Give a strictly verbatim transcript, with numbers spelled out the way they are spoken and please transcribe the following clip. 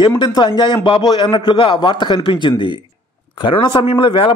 ఏమిటింత అన్యాయం బాబోయ్ అన్నట్లుగా ఆ వార్త కనిపించింది. కరోనా సమయంలో వేల